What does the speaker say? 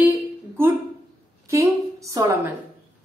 Good King Solomon.